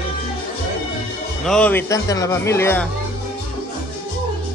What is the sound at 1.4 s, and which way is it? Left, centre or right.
Speech, centre.